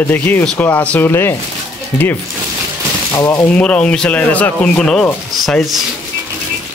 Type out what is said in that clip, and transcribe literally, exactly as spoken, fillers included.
देखि उसको आँसुले गिफ्ट। अब उङ्मु र उङ्मिसेलाई रहेछ, कुन कुन हो साइज।